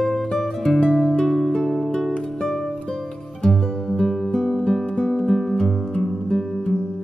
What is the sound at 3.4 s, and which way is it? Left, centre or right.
Music, centre.